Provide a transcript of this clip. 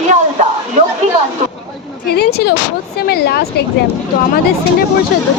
সেদিন ছিল fourth সেমের last exam. তো আমাদের সেন্টার পড়েছিল।